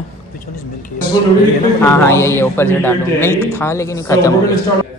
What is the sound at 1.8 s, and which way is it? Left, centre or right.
A man's voice, centre.